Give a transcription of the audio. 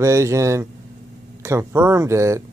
Vision confirmed it.